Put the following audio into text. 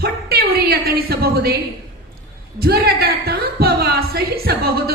ಹೊಟ್ಟೆ ಉರಿಯ ತಣಿಸಬಹುದೇ? ಜ್ವರದ ತಾಪವ ಸಹಿಸಬಹುದು.